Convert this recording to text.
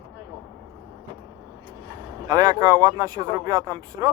Ale jaka ładna się zrobiła tam przyroda.